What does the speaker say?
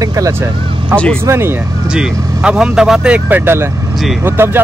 Clutch है, अब उसमें नहीं है जी। अब हम दबाते एक पेडल है जी, वो तब।